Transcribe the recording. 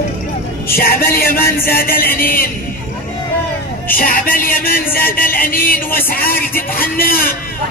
شعب اليمن زاد الأنين، شعب اليمن زاد الأنين واسعار تتحنى.